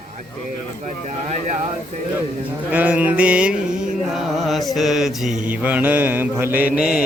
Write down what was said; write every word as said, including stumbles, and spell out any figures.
દેવી નાસ જીવન ભલે ને.